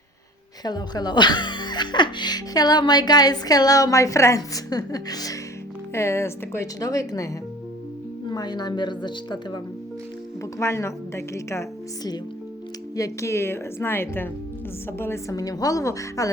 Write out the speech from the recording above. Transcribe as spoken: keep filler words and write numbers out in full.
Hello, hello. Hello, my guys, hello, my friends. Е, З такої чудової книги маю намір зачитати вам буквально декілька слів, які, знаєте, забилися мені в голову, але.